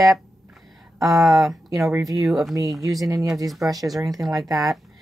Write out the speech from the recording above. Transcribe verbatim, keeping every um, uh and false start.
Uh, you know, review of me using any of these brushes or anything like that.